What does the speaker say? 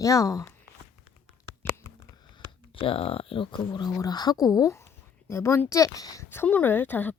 자, 이렇게 뭐라 뭐라 하고 네 번째 선물을 다섯.